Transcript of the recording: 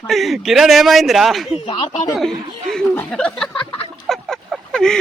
కిరణ్ ఏమైందిరా?